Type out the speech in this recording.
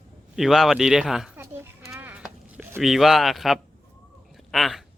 วีว่าสวัสดีด้วยค่ะ สวัสดีค่ะ วีว่าครับ อ่ะ